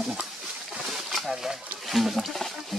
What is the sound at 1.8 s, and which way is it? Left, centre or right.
Speech, centre.